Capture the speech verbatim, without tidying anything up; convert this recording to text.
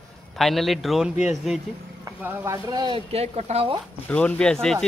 Finally drone ବି ଆସିଯାଇଛି। ବାଡ଼ିରେ cake କଟା ହବ। ଡ୍ରୋନ୍ ବି ଆସିଯାଇଛି।